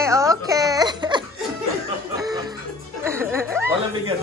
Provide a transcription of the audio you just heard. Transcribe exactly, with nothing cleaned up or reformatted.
Okay. Well, let me get.